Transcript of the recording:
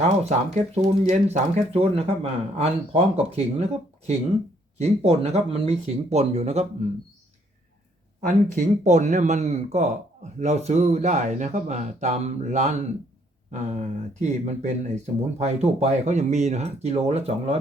ช้า3แคปซูลเย็น3แคปซูลนะครับอันพร้อมกับขิงนะครับขิงป่นนะครับ มันมีขิงป่นอยู่นะครับ อันขิงป่นเนี่ยมันก็เราซื้อได้นะครับตามร้าน ที่มันเป็นไอ้สมุนไพรทั่วไปเขายังมีนะฮะกิโลละ200